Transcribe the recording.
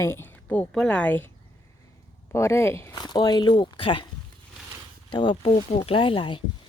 ปลูกบ่หลาย พอได้อ้อยลูกค่ะ แต่ว่าปู่ปลูกหลายหลาย